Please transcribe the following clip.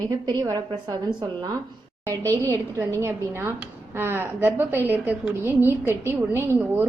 மிகப்பெரிய வரப்பிரசாதம்னு சொல்லலாம். டெய்லி எடுத்துகிட்டு வந்தீங்க அப்படின்னா கர்ப்பப்பையில் இருக்கக்கூடிய நீர்க்கட்டி உடனே நீங்கள் ஒரு